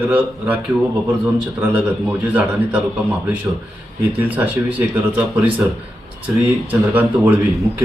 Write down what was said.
राखीव व buffer zone क्षेत्रालगत मौजे झाडाणी, तालुका महाबळेश्वर येथील 620 एकरचा परिसर श्री चंद्रकांत वळवी मुख्य.